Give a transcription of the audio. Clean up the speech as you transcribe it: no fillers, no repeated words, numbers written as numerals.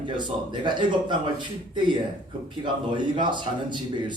께서 내가 애굽 땅을 칠 때에 그 피가 너희가 사는 집에.